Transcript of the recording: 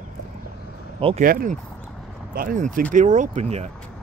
Okay, I didn't think they were open yet.